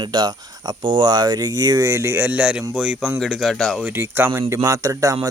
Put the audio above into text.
കേട്ടോ. അപ്പോൾ ആ ഒരു ഗീവേയിൽ എല്ലാവരും പോയി പങ്കെടുക്കാട്ടാ. ഒരു കമൻറ്റ് മാത്രം ഇട്ടാൽ മതി.